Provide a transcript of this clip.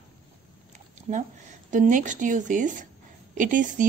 Now the next use is, it is